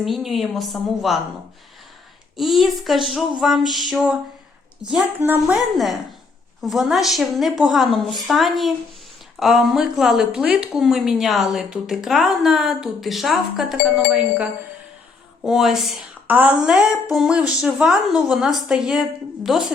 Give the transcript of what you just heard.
Замінюємо саму ванну. І скажу вам, що, як на мене, вона ще в непоганому стані. Ми клали плитку, ми міняли тут і крана, тут і шафка така новенька. Ось. Але, помивши ванну, вона стає досить.